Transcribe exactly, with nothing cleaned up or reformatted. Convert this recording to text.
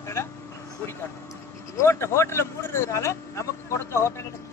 ஹோட்டலை மூடிட்டாங்க. ஹோட்டல் ஹோட்டலை மூடுறதுனால நமக்கு கொடுத்த ஹோட்டல்.